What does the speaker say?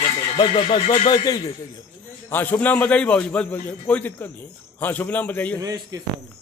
बस बस बस बस बस, ठीक है। हाँ, शुभ नाम बताइए बाबू जी। बस बस, कोई दिक्कत नहीं। हाँ, शुभ नाम बताइए। सुरेश केसवानी।